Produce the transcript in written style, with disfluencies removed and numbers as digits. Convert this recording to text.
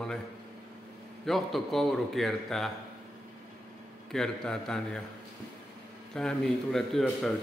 Johtokouru kiertää tän ja tähän mihin tulee työpöytä.